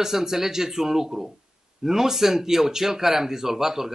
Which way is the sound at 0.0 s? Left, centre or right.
Centre.